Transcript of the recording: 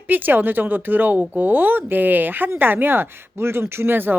햇빛이 어느 정도 들어오고 네 한다면 물 좀 주면서.